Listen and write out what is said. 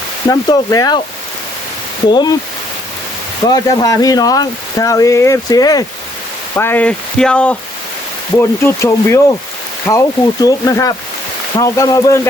น้ำตกแล้ว ผม ก็จะพาพี่น้องชาว AFC ไปเที่ยว บนจุดชมวิวเขาคูจุกนะครับ เราก็มาเบิ่ง